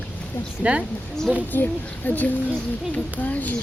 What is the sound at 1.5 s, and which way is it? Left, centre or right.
A woman's voice, left.